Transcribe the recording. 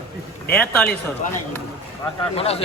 4200.